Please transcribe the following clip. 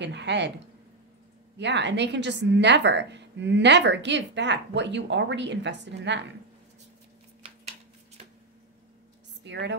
Head. Yeah, and they can just never, never give back what you already invested in them. Spirit,